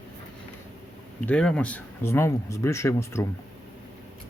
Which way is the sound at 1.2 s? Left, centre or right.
Centre.